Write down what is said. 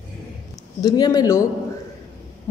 दुनिया में लोग।